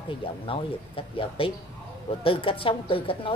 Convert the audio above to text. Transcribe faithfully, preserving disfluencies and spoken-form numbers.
Cái giọng nói và cách giao tiếp, rồi tư cách sống, tư cách nói.